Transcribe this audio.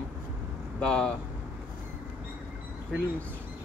The films.